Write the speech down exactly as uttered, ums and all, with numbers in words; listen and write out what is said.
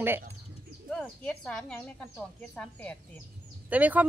เด้ เออเกียรสามหยังในคันตองเกียรสามแปดติ แต่มีความ